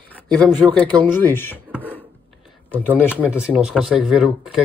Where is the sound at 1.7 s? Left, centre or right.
Centre.